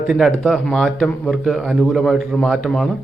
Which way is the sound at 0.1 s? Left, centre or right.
Centre.